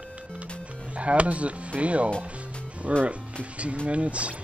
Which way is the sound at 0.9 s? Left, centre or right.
Right.